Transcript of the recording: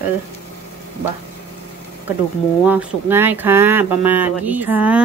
บ่ กระดูกหมูสุกง่ายค่ะ ประมาณ สวัสดีค่ะ